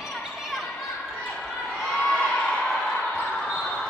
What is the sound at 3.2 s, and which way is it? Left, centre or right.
Basketball bounce, centre.